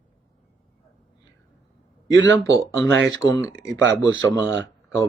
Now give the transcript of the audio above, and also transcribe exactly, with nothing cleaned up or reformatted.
Yun lang po ang nais kong ipaabot sa mga.